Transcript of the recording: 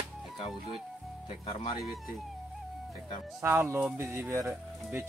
Ekka ujoj tractor maribette. Tractor saollo bijiber.